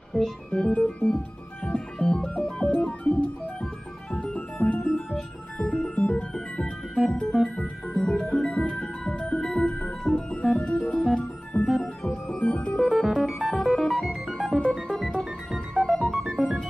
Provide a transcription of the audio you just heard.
(no speech)